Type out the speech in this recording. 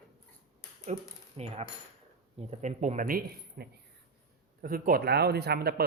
อึ๊บนี่ครับ นี่จะเป็นปุ่มแบบนี้นี่ ก็คือกดแล้วลิ้นชักมันจะเปิด